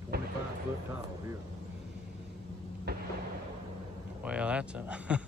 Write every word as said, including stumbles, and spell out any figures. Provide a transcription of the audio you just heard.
twenty-five foot tall here. Well, that's a.